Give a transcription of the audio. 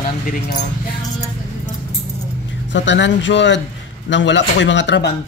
Tanan diri nga. Sa tanan jud nang wala pa ko'y mga trabante.